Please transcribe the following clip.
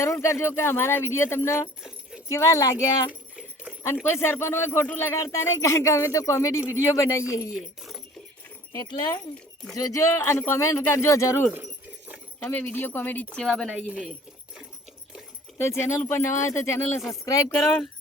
જરૂર કરજો કે અમારા વિડીયો તમને કેવા લાગ્યા. અને કોઈ સરપંચ હોય ખોટું લગાડતા નહીં, કારણ કે અમે તો કોમેડી વિડીયો બનાવીએ છીએ. એટલે જોજો અને કોમેન્ટ કરજો જરૂર, તમે વિડીયો કોમેડી જેવા બનાવીએ છીએ. તો ચેનલ ઉપર નવા હોય તો ચેનલને સબસ્ક્રાઈબ કરો.